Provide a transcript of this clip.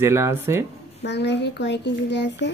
জেলা আছে? বাংলাদেশে কয়টি জেলা আছে?